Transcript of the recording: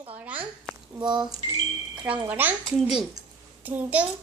거랑 뭐 그런 거랑 등등. 등등.